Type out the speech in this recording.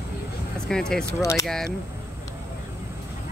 That's gonna taste really good.